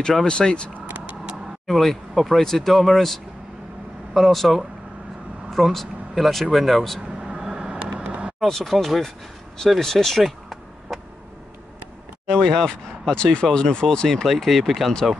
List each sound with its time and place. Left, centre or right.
0.1 s speech: centre
1.3 s speech: centre
7.1 s a sound: right
7.5 s vehicle: right
8.4 s speech: centre
10.2 s a sound: centre
12.4 s speech: centre
13.1 s speech: left
14.0 s speech: centre